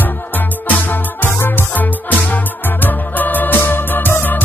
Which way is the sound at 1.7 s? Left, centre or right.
Left.